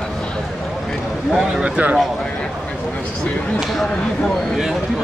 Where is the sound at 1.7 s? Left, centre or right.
Right.